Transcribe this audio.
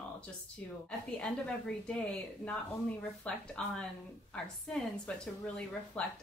Just to, at the end of every day, not only reflect on our sins, but to really reflect